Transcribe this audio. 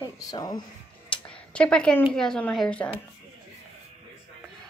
Okay, so check back in with you guys when my hair's done.